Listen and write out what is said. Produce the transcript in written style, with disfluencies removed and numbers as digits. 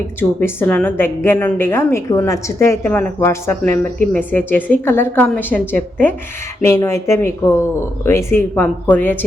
మీకు చూపిస్తున్నాను దగ్గర నుండిగా. మీకు నచ్చితే అయితే మనకు వాట్సాప్ నెంబర్కి మెసేజ్ చేసి కలర్ కాంబినేషన్ చెప్తే నేను అయితే మీకు వేసి కొరియర్.